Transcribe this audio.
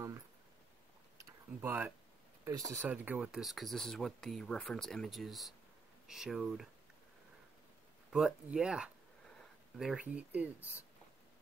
But I just decided to go with this because this is what the reference images showed. But yeah, there he is.